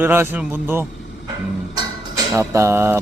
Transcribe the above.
하시는 분도 답답.